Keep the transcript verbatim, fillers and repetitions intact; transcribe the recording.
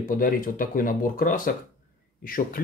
Подарить вот такой набор красок. Еще